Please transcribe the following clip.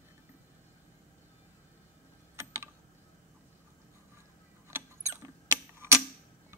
(no speech)